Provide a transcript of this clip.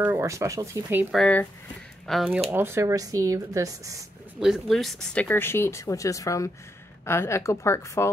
Or specialty paper. You'll also receive this loose sticker sheet, which is from EchoPark Fall